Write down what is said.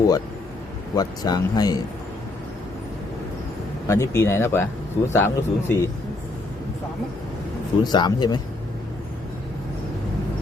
วช วัดช้างให้ อันนี้ปีไหนนะป๋า03หรือ04 3 03ใช่ไหม?